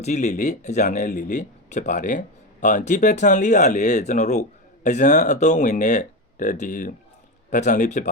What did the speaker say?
ကြီးလေလေအရာနည်းလေလေဖြစ်ပါတယ်အာဒီ button လေးကလည်းကျွန်တော်တို့အရမ်းအသုံးဝင်တဲ့ဒီ button လေးဖြစ်ပါ။